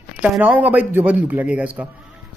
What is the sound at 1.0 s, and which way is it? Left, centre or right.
Speech, right.